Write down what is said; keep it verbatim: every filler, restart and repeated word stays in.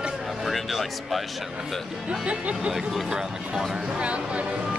We're gonna do like spy shit with it. Like look around the corner. Round corner.